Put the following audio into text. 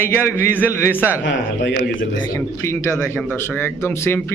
Tiger grizzle racer. হ্যাঁ, tiger grizzle. দেখেন প্রিন্টটা দেখেন দর্শক, একদম সেম।